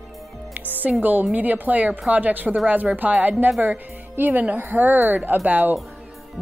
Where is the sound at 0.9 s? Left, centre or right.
Right.